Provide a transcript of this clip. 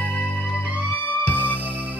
(no speech)